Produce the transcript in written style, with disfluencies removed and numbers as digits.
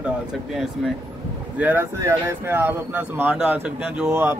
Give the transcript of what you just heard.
डाल सकते हैं इसमें। ज़्यादा से ज़्यादा इसमें आप अपना सामान डाल सकते हैं जो आप।